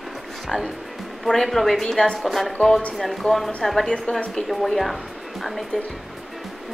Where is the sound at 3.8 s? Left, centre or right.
Left.